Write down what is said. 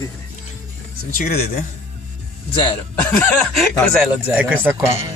Se non ci credete? Zero. Cos'è lo zero? È questa qua.